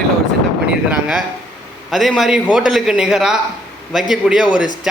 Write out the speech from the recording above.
ஒரு செட்டப் பண்ணியிருக்கிறாங்க. அதே மாதிரி ஹோட்டலுக்கு நிகராக வைக்கக்கூடிய ஒரு.